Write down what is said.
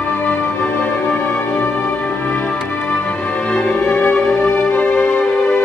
(no speech)